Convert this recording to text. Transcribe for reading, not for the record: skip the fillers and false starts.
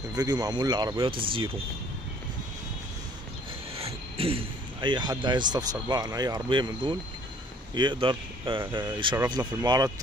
الفيديو معمول لعربيات الزيرو. اي حد عايز يستفسر بقى عن اي عربية من دول يقدر يشرفنا في المعرض.